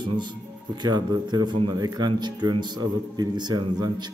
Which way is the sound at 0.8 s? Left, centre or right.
Centre.